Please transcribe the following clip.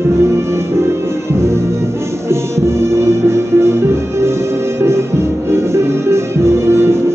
(no speech)